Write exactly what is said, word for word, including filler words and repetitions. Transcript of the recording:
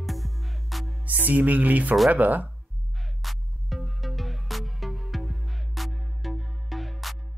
Seemingly forever.